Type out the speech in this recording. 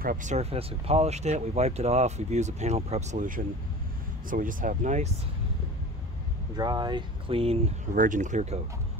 Prep surface, we've polished it, we've wiped it off, we've used a panel prep solution. So we just have nice, dry, clean, virgin clear coat.